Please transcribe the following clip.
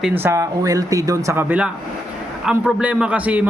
Sa OLT doon sa kabila. Ang problema kasi,